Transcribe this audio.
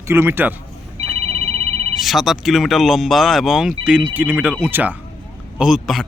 Kilometre, 7-8 kilometre লম্বা এবং 3 kilometre উঁচা উহুদ পাহাড়।